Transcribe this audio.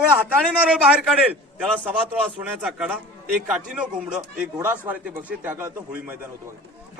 हाताने नारळ बाहेर काढेल त्याला 1.25 तोळा सोन्याचा कडा, एक काठीनं घोंगडं, एक घोडास्वार ते बक्षीस. त्या काळात होळी मैदान होतं बघा.